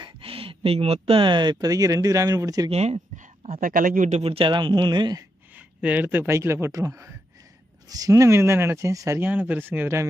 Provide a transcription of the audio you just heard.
இன்றைக்கி மொத்தம் இப்போதைக்கு 2 விராமீன் பிடிச்சிருக்கேன். அதை கலக்கி விட்டு பிடிச்சாதான் 3. இதை எடுத்து பைக்கில் போட்டுருவோம். சின்ன மீன் தான் நினச்சேன், சரியான பெருசுங்க விராமீன்.